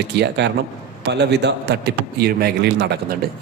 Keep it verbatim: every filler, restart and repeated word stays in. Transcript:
ചെയ്യുക. കാരണം പലവിധ തട്ടിപ്പും ഈ ഒരു മേഖലയിൽ നടക്കുന്നുണ്ട്.